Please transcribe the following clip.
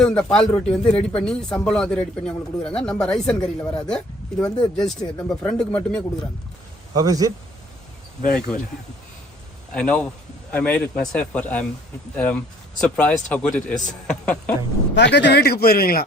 இந்த பால் ரொட்டி வந்து ரெடி பண்ணி சம்பளம் அது ரெடி பண்ணி அவங்களுக்கு கொடுக்குறாங்க. நம்ம ரைஸ் அண்ட் கறியில் வராது. இது வந்து ஜஸ்ட் நம்ம ஃப்ரெண்டுக்கு மட்டுமே கொடுக்குறாங்க. How is it? Very good. I know I made it myself, but I'm surprised how good it is. பக்கத்து வீட்டுக்கு போயிருவீங்களா?